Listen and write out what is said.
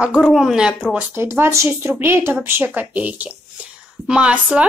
Огромное просто. И 26 рублей это вообще копейки. Масло.